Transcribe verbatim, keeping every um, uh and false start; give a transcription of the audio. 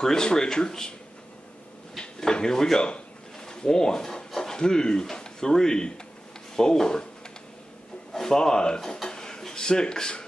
Chris Richards. And here we go. One, two, three, four, five, six,